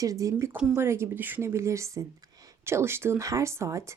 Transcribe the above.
Bir kumbara gibi düşünebilirsin. Çalıştığın her saat.